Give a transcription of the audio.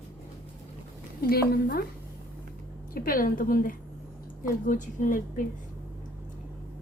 దీని మీద చెప్పే కదా అంతకుముందే, egg chicken leg piece.